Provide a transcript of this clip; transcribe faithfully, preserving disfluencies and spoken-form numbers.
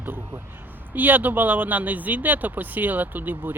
Довго. І я думала, вона не зійде, то посіяла туди буряк.